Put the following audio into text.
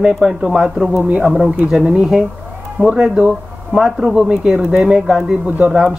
ಎರಡನೇ ಪಾಯಿಂಟು, ಮಾತೃಭೂಮಿ ಅಮರೋं की जननी है. ಮೂರನೇದು, मातृभूमि के हृदय में गांधी, बुद्ध और राम.